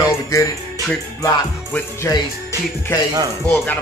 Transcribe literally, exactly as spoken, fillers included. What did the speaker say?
We did it. Creep the block with the J's, keep the K's. Huh. Boy, got a